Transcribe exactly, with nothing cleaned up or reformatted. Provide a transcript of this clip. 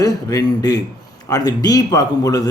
ரெண்டு. அடுத்து டி பார்க்கும் பொழுது.